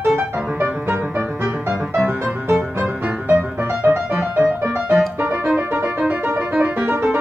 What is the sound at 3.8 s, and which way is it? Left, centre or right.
Music, right.